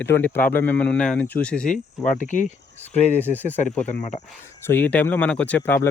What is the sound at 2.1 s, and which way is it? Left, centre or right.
Speech, left.